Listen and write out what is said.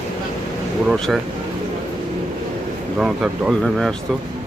ওরসে জনতার দল নেমে আসতো।